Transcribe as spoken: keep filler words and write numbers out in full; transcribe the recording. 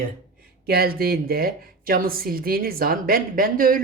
Geldiğinde camı sildiğiniz an ben ben de öyle.